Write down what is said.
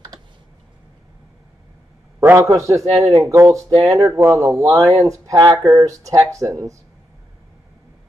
Broncos just ended in gold standard. We're on the Lions, Packers, Texans.